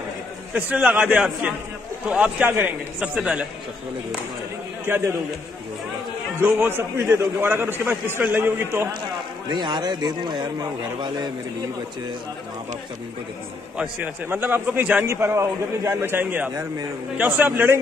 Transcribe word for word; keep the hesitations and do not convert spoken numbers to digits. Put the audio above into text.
Pistol लगा दे आपके, तो आप क्या करेंगे सबसे पहले? सबसे पहले दे दूंगा। क्या दे दोगे? जो वो सब कुछ दे दोगे। और अगर उसके पास पिस्टल नहीं होगी तो? नहीं आ रहा है, दे दूंगा यार। मैं घर वाले, मेरे बीवी बच्चे, माँ बाप सब इनको देखूंगा। अच्छा अच्छा, मतलब आपको अपनी जान की परवाह होगी, अपनी जान बचाएंगे आप। यार मेरे क्या उससे आप लड़ेंगे?